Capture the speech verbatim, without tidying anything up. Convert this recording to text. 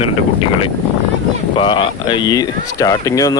കുട്ടികൾ. അപ്പോൾ ഈ സ്റ്റാർട്ടിങ്.